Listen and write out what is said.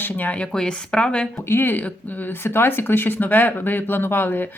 Якоїсь справи і ситуації, коли щось нове ви планували.